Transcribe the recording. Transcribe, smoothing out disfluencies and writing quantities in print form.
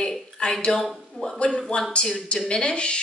I wouldn't want to diminish.